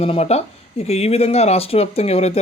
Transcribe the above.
అనమాట. ఇక ఈ విధంగా రాష్ట్ర వ్యాప్తంగా ఎవరైతే